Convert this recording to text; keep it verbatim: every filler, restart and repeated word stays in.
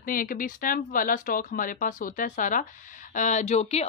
हैं कि भी स्टैम्प वाला स्टॉक हमारे पास होता है सारा, जो कि।